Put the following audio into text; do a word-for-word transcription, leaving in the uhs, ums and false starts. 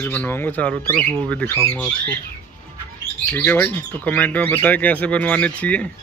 बनवाऊंगा चारों तरफ, वो भी दिखाऊंगा आपको। ठीक है भाई, तो कमेंट में बताएं कैसे बनवाने चाहिए।